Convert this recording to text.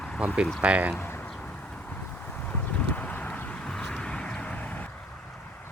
ความเปลี่ยนแปลง